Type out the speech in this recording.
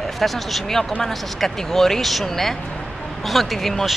Φτάσαν στο σημείο ακόμα να σας κατηγορήσουν ότι